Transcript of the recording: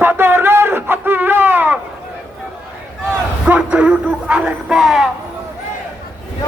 বদরের হাতিয়ার গর্জে উঠুক আরেকবার।